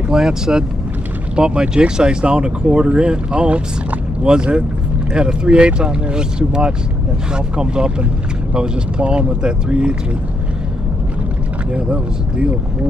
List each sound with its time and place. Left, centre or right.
0.1 s speech: centre
11.7 s speech: right